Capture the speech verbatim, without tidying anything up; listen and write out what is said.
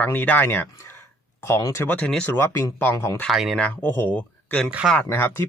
รั้งนี้ได้เนี่ย ของเทเบิลเทนนิสหรือว่าปิงปองของไทยเนี่ยนะโอ้โห เกินคาดนะครับที่